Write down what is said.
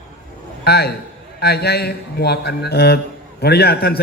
ไอ้ใหญ่หมวกกันนะ ขออนุญาตท่าน